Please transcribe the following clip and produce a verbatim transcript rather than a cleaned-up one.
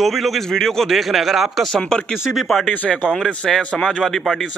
जो भी लोग इस वीडियो को देख रहे हैं, अगर आपका संपर्क किसी भी पार्टी से है, कांग्रेस से है, समाजवादी पार्टी से।